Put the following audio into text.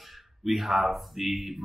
We have the